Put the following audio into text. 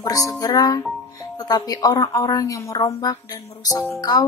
Bersegera, tetapi orang-orang yang merombak dan merusak engkau.